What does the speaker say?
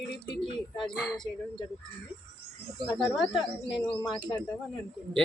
టీడీపీకి రాజీనామా చేయడం జరుగుతుంది. ఆ తర్వాత నేను మాట్లాడదామని అనుకున్నాను.